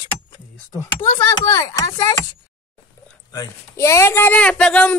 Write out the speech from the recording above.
Isto. Por favor, acesse. Aí. E aí, galera, pegamos.